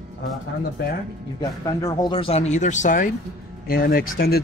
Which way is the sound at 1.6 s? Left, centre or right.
Centre.